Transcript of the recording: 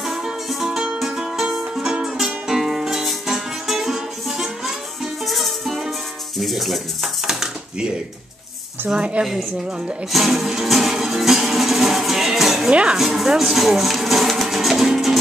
Die is echt lekker. Die egg. Try everything on the egg. Yeah, that's cool.